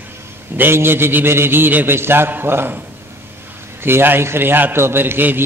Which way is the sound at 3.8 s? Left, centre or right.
Right.